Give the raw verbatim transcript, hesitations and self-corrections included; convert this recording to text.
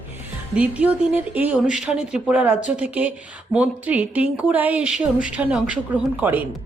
দ্বিতীয় দিনের এই অনুষ্ঠানে ত্রিপুরা রাজ্য থেকে মন্ত্রী টিঙ্কু রায় এসে অনুষ্ঠানে অংশগ্রহণ করেন।